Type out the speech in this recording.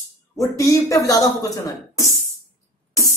वो टी पे ज्यादा फोकस करना है।